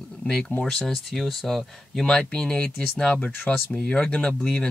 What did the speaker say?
make more sense to you. So you might be an atheist now, but trust me, you're gonna believe in